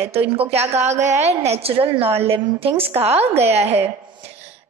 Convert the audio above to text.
तो इनको क्या कहा गया है? Natural non living things कहा गया है।